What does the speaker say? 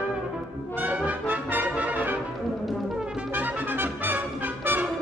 (no speech)